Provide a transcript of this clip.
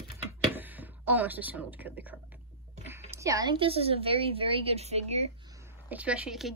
Almost assembled Kirby Croc. So yeah, I think this is a very, very good figure, especially it could